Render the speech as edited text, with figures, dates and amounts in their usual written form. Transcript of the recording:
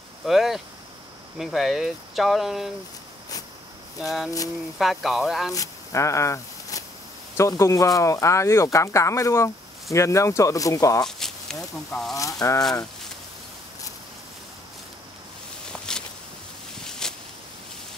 Ơi, mình phải cho pha cỏ để ăn. À. Trộn cùng vào như kiểu cám cám ấy đúng không? Nghiền ra ông trộn được cùng cỏ. Đấy, cùng cỏ. À.